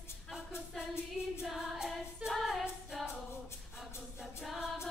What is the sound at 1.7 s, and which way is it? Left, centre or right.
Choir, centre.